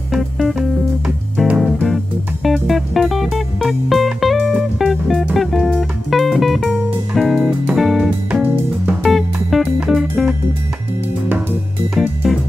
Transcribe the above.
(no speech)